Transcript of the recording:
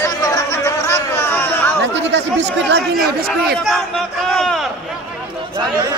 Nanti dikasih biskuit lagi nih, biskuit.